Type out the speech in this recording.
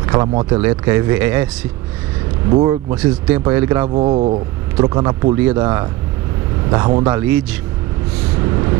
Aquela moto elétrica EVS Burgman. Esses tempos aí ele gravou trocando a polia da Honda Lead.